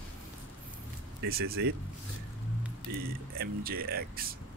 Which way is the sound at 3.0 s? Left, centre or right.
Right.